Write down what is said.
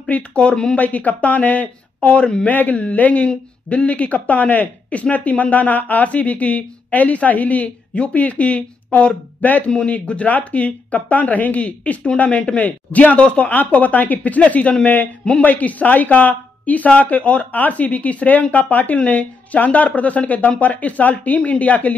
प्रीत कौर मुंबई की कप्तान है और मेग लेनिंग दिल्ली की कप्तान है। स्मृति मंधाना आरसीबी की, एलिसा हीली यूपी की और बेथ मूनी गुजरात की कप्तान रहेंगी इस टूर्नामेंट में। जी हां दोस्तों, आपको बताएं कि पिछले सीजन में मुंबई की साइका ईसाक और आरसीबी की श्रेयंका पाटिल ने शानदार प्रदर्शन के दम पर इस साल टीम इंडिया के लिए।